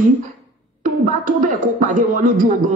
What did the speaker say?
Tó bá tó bẹ́ẹ̀, kó pàdé wọn lójú ogun.